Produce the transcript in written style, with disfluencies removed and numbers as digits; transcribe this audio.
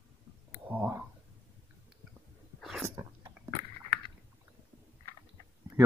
嚯！